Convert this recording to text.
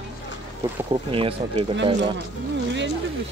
Тут покрупнее, смотри, такая, да. Намного. Ну, я не люблю.